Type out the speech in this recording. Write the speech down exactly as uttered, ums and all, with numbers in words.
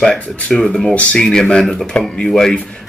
Are two of the more senior men of the punk new wave.